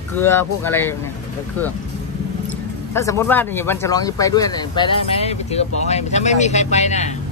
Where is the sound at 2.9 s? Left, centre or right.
Centre.